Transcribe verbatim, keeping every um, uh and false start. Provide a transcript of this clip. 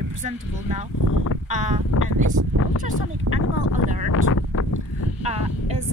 Presentable now. Uh, and this ultrasonic animal alert uh, is.